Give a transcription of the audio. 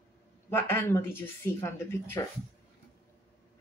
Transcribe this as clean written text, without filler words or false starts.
What animal did you see from the picture?